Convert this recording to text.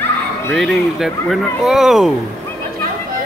Rating that when, oh!